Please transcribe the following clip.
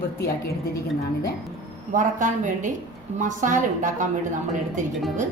വൃത്തിയാക്കി എടുത്തിരിക്കുന്നതാണിത്. വറക്കാൻ വേണ്ടി മസാല ഉണ്ടാക്കാൻ വേണ്ടി നമ്മൾ എടുത്തിരിക്കുന്നത്.